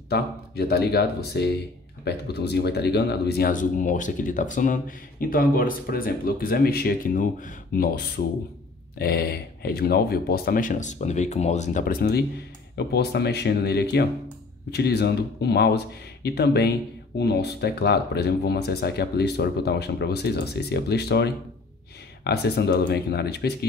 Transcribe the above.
Tá? Já tá ligado, você aperta o botãozinho, vai estar ligando, a luzinha azul mostra que ele tá funcionando. Então agora, se por exemplo eu quiser mexer aqui no nosso Redmi 9, eu posso estar mexendo. Vocês podem ver que o mouse tá aparecendo ali, eu posso estar mexendo nele aqui, ó, utilizando o mouse e também o nosso teclado. Por exemplo, vamos acessar aqui a Play Store que eu estava mostrando para vocês, ó. Acessei a Play Store, acessando ela, vem aqui na área de pesquisa.